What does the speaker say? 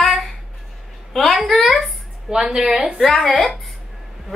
Wondrous. Wondrous. Rabbits.